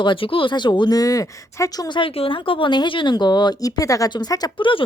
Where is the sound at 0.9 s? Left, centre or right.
Left.